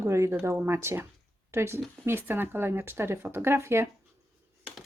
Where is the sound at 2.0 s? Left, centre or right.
Right.